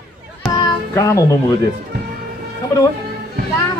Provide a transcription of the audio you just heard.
Kanon noemen we dit. Ga maar door.